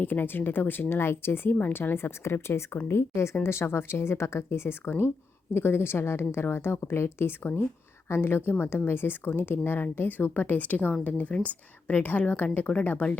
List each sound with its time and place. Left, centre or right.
0.0 s a woman's voice: left